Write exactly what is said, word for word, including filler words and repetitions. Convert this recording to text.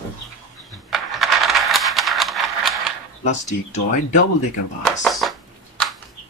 Plastic toy double decker bus.